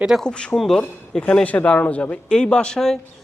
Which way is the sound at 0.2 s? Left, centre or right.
Centre.